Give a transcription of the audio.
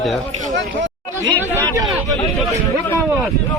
51.